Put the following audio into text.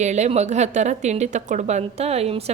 ಎಳೆ ಮಗ ಥರ ತಿಂಡಿ ತಕ್ಕೊಡ್ಬಾ ಅಂತ ಹಿಂಸೆ.